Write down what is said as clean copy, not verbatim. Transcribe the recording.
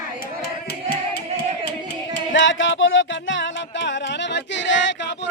నా కాపులు కన్నాలంతా రానవచ్చిరే కాపులు.